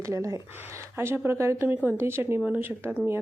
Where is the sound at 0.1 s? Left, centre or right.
Right.